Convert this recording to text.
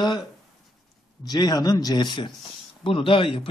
Ceyhan'ın C'si. Bunu da yapacağız.